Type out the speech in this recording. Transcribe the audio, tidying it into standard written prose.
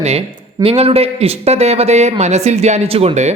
നിങ്ങളുടെ ഇഷ്ടദേവതയെ മനസ്സിൽ ധ്യാനിച്ചുകൊണ്ട്.